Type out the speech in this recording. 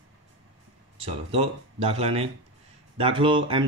ચલો, તો દાખલો એમ.